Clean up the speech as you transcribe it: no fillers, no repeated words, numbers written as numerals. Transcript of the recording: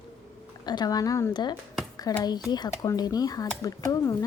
ರವಾನ ಒಂದು ಕಡಾಯಿಗೆ ಹಾಕ್ಕೊಂಡೀನಿ. ಹಾಕಿಬಿಟ್ಟು.